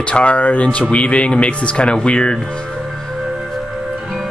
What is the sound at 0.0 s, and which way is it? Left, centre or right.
A man's voice, left.